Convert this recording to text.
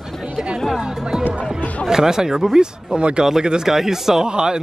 Can I sign your boobies? Oh my god, look at this guy. He's so hot.